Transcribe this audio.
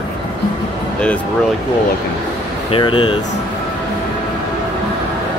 It is really cool looking. Here it is.